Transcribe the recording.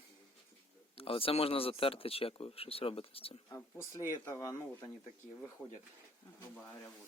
Але це можна затерти, чи як ви щось робите з цим? А после этого, ну вот они такие выходят, грубо говоря, вот.